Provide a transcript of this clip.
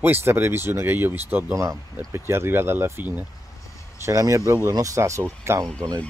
Questa previsione che io vi sto donando è perché è arrivata alla fine. Cioè la mia bravura non sta soltanto nel